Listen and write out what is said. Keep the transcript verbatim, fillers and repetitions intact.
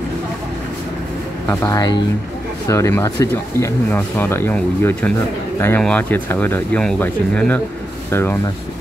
拜拜。十二点八四九，一样刚说的用五一二圈的，南阳瓦解彩绘的用五百千圈的，再用那是。